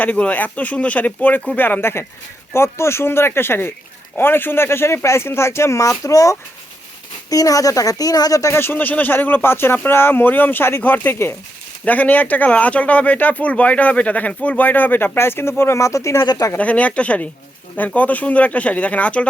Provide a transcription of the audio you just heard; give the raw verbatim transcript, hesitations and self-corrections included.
শাড়িগুলো এত সুন্দর শাড়ি, পরে খুবই আরাম। দেখেন কত সুন্দর একটা শাড়ি, অনেক সুন্দর একটা শাড়ি। প্রাইস কিন্তু থাকছে মাত্র তিন হাজার টাকা। তিন হাজার টাকা সুন্দর সুন্দর শাড়িগুলো পাচ্ছেন আপনারা মরিয়ম শাড়ি ঘর থেকে। দেখেন এই একটা কালার, আঁচলটা হবে এটা, ফুল বডিটা হবে এটা। দেখেন ফুল বডিটা হবে এটা। প্রাইস কিন্তু পড়বে মাত্র তিন হাজার টাকা। দেখেন এই একটা শাড়ি, দেখেন কত সুন্দর একটা শাড়ি। দেখেন আঁচলটা।